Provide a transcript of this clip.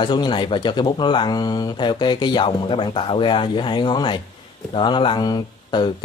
Xuống như này và cho cái bút nó lăn theo cái dòng mà các bạn tạo ra giữa hai cái ngón này. Đó, nó lăn từ.